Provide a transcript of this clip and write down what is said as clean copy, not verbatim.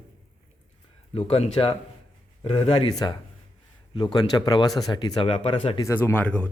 लोकांच्या रहदारीचा, लोकांच्या प्रवासासाठीचा, व्यापारासाठीचा जो मार्ग होता.